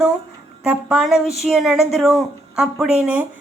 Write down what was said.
தப்பான விஷயம் நடந்துரும் அப்படின்னு.